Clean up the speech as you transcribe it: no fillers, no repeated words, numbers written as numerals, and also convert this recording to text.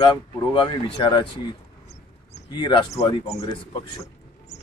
पुरोगामी विचाराची ही राष्ट्रवादी काँग्रेस पक्ष.